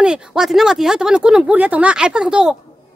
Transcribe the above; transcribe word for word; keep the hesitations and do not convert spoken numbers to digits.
Wati na wati hai to kunu buriya tongna ai pha to.